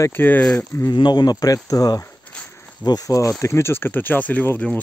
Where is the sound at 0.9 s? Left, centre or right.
Left.